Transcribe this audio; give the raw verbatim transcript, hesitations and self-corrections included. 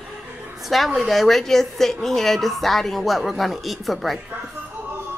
It's family day. We're just sitting here deciding what we're gonna eat for breakfast.